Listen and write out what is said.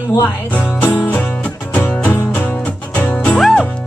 White.